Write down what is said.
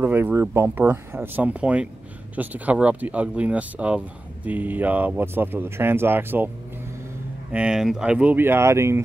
Of a rear bumper at some point, just to cover up the ugliness of the what's left of the transaxle. And I will be adding